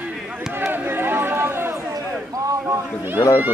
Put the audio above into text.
Niewiele to.